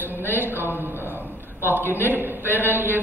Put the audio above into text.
Կամ պատկերներ պեղել եւ։